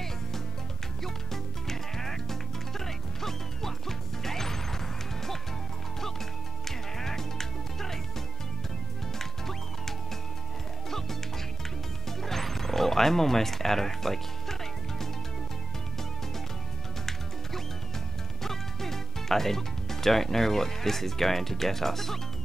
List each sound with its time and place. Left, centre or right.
1.0 s music: centre
6.6 s music: centre
9.2 s music: centre
12.2 s music: centre
18.4 s speech: centre